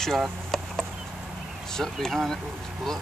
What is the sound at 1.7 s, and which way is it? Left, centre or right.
Speech, centre.